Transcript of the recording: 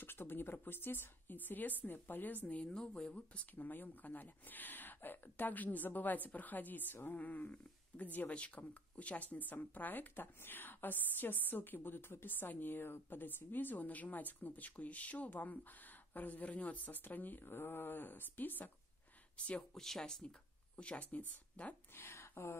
Чтобы не пропустить интересные, полезные и новые выпуски на моем канале. Также не забывайте проходить к девочкам, участницам проекта. Все ссылки будут в описании под этим видео. Нажимайте кнопочку «Еще», вам развернется список всех участниц, да?